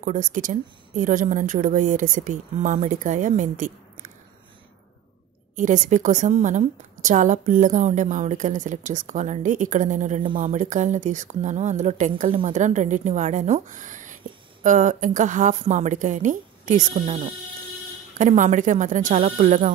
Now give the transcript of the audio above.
Kudos kitchen. ఈరోజు మనం చూడబోయే రెసిపీ మామిడికాయ మెంతి. ఈ రెసిపీ కోసం మనం చాలా పుల్లగా ఉండే మామిడికాయలను సెలెక్ట్ చేసుకోవాలండి. ఇక్కడ నేను 2 మామిడికాయలను తీసుకున్నాను. అందులో టెంకల్ని మాత్రం రెండింటిని వాడాను. ఇంకా హాఫ్ మామిడికాయని తీసుకున్నాను. కానీ మామిడికాయ మాత్రం చాలా పుల్లగా.